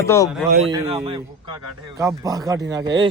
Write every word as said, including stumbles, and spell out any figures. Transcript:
તો ભાઈ ગાભા કાઢી નાખે. એ.